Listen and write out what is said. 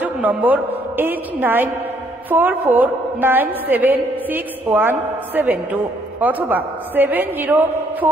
নম্বর 8944976172 অথবা 70।